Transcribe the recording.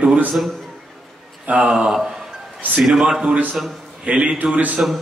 Tourism, cinema tourism, heli tourism.